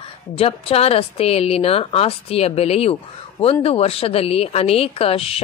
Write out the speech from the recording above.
ಜಪ್ಚಾ ರಸ್ತೆಯಲ್ಲಿನ ಆಸ್ತಿಯ ಬೆಲೆಯು ಒಂದು ವರ್ಷದಲ್ಲಿ ಅನೇಕ.